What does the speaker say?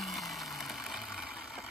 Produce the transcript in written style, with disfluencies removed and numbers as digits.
(no speech)